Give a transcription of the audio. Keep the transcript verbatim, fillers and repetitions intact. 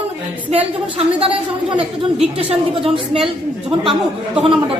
Smell যখন সামনে দাঁড়ায়, যখন যখন একটা যখন ডিকটেশন দিব, যখন স্মেল যখন পাবো, তখন আমার।